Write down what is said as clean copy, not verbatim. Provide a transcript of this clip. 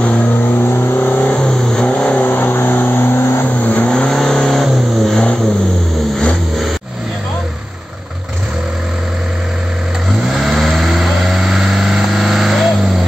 (no speech)